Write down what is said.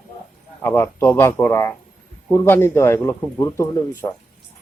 আবার তওবা করা, কুরবানি দেওয়া, এগুলো খুব গুরুত্বপূর্ণ বিষয়।